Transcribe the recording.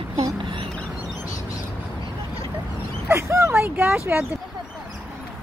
Oh my gosh, we have to.